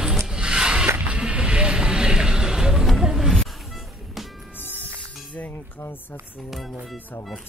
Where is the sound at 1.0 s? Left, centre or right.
Right; by 2.9 s centre.